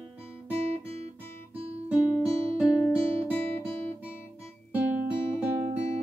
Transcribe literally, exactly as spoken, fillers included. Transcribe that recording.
(no speech)